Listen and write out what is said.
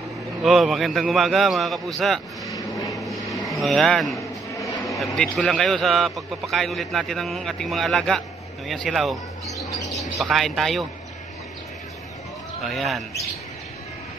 Oh, magandang umaga mga kapusa. Ayan. Update ko lang kayo sa pagpapakain ulit natin ng ating mga alaga. Ayan sila oh. Pakain tayo. Ayan.